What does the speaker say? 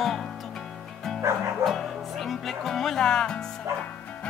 Tú, simple como el asa.